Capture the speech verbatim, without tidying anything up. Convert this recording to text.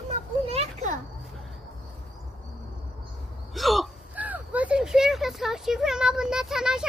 Uma boneca. Vocês viram, pessoal? Tive uma boneca na